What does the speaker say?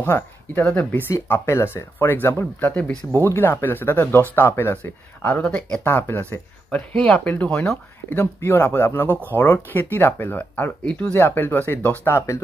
হা, এতিয়া তাতে বেছি আপেল আছে, ফৰ এক্সাম্পল তাতে বেছি বহুতগিলা আপেল আছে, তাতে 10টা আপেল আছে আৰু তাতে এটা আপেল আছে, বাট সেই আপেলটো হয় ন একদম পিয়'ৰ আপেল, আপোনালোকৰ ঘৰৰ খেতিৰ আপেল হয়। আৰু এইটো যে আপেলটো আছে, এই 10টা আপেলটো।